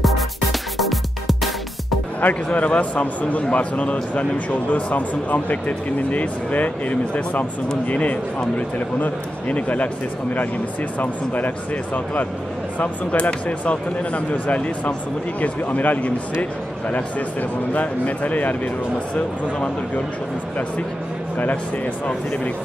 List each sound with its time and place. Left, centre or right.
0.0 s music: centre
2.2 s a man's voice: left
11.0 s a man's voice: left